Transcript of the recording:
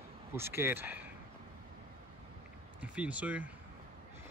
Buskat. En fin sø.